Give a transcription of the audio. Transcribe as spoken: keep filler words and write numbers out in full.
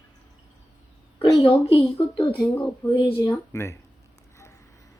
그럼 여기 이것도 된 거 보이지요? 네.